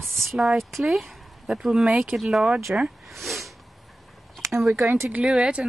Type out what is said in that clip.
Slightly. That will make it larger. And we're going to glue it, and